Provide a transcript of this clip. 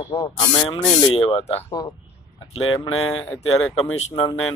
અમે એમને લઈ આવ્યા હતા. એટલે એમણે અત્યારે કમિશનરને.